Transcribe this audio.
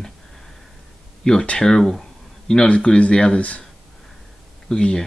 You're terrible. You're not as good as the others. Look at you.